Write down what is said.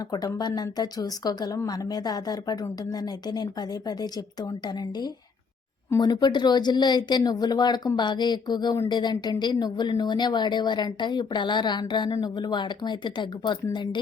కుటుంబాన్ని అంతా చూసుకోగలం, మన మీద ఆధారపడి ఉంటుందని అయితే నేను పదే పదే చెప్తూ ఉంటానండి. మునుపటి రోజుల్లో అయితే నువ్వుల వాడకం బాగా ఎక్కువగా ఉండేదంటండి. నువ్వుల నూనె వాడేవారంట. ఇప్పుడు అలా రాను రాను నువ్వుల వాడకం అయితే తగ్గిపోతుందండి.